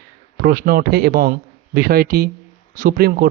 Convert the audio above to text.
প্রশ্ন ওঠে এবং বিষয়টি সুপ্রিম কোর্ট।